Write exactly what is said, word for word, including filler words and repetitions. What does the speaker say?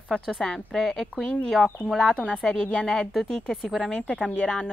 Faccio sempre e quindi ho accumulato una serie di aneddoti che sicuramente cambieranno.